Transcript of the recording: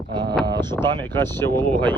що там якась ще волога.